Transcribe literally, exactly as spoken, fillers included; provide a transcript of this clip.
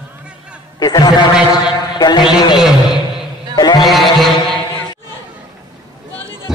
तीसरा मैच खेलने के लिए चले आएंगे।